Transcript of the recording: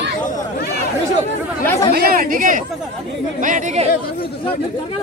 भैया ठीक है, भैया ठीक है।